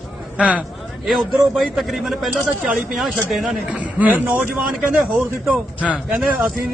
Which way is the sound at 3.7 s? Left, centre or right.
Centre.